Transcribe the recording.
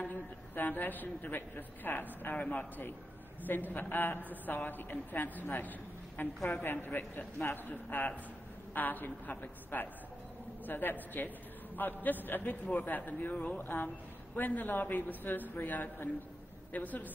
Foundation Director of CAST, RMIT, Centre for Art, Society and Transformation, and Program Director, Master of Arts, Art in Public Space. So that's Jeff. Just a bit more about the mural. When the library was first reopened, there were sort of